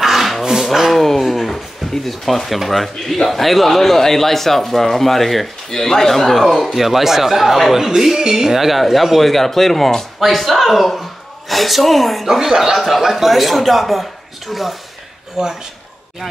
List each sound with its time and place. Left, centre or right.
0.0 s a sound: centre
0.7 s speech: centre
1.8 s a sound: centre
2.4 s a man's voice: centre
6.6 s speech: centre
12.3 s speech: centre